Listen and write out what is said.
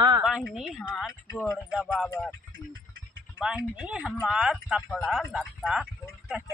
बहिनी हाथ गोड़ दबावत ही। बहिनी हमार कपड़ा लत्ता कुल।